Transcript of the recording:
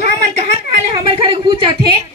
मन कहाँ कहाँ ले हमर घर घुस जाथे।